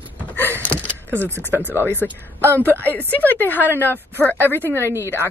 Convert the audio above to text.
Because it's expensive, obviously. But it seemed like they had enough for everything that I need,